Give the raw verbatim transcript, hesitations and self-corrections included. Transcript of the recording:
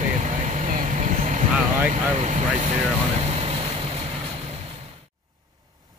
Right? No, I, I was right there on it.